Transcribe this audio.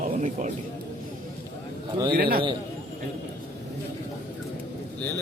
బాగుంది క్వాలిటీ. 60.